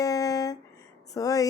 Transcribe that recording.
सोई।